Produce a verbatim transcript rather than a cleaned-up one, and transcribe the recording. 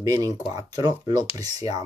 Bene in quattro, lo pressiamo.